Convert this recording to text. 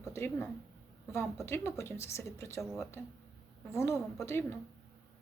Потрібно? Вам потрібно потім це все відпрацьовувати? Воно вам потрібно?